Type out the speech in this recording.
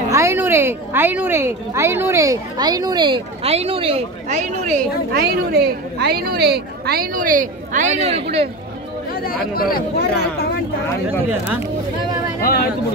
500 500 500 500 500 500 500 500 500 500 கொடு.